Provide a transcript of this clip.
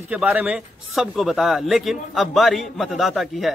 के बारे में सबको बताया, लेकिन अब बारी मतदाता की है।